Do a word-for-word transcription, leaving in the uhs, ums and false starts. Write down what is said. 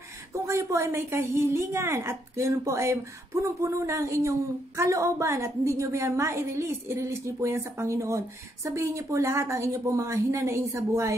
Kung kayo po ay may kahilingan at kayo po ay punong-puno na ang inyong kalooban at hindi nyo yan ma-release, i-release nyo po yan sa Panginoon. Sabihin nyo po lahat ang inyong po mga hinanaing sa buhay.